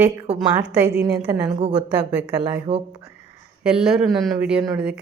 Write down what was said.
ಮಾಡ್ತಾಯಿದ್ದೀನಿ ಅಂತ ನನಗೂ ಗೊತ್ತಾಗಬೇಕಲ್ಲ. I hope ಎಲ್ಲರೂ ನನ್ನ ವಿಡಿಯೋ ನೋಡೋದಕ್ಕೆ.